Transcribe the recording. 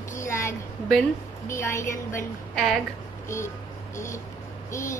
Lag. Bin. B I N bin. Egg. E E E.